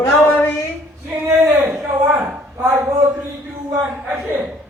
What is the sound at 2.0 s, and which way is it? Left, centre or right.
Speech, right.